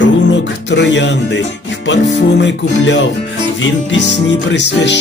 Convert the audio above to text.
Троянди й парфуми купляв, він пісні присвящав.